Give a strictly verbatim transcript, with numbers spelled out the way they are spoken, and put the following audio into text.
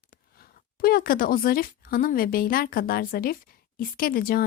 Bu yakada o zarif hanım ve beyler kadar zarif, İskele.